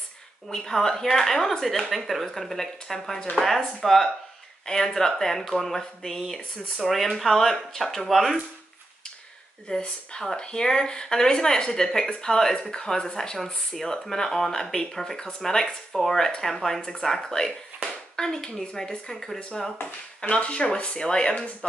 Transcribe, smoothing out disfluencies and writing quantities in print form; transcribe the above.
Wee palette here. I honestly did think that it was going to be like £10 or less, but I ended up then going with the Sensorium palette, chapter 1. This palette here. And the reason I actually did pick this palette is because it's actually on sale at the minute on BPerfect Cosmetics for £10 exactly. And you can use my discount code as well. I'm not too sure with sale items, but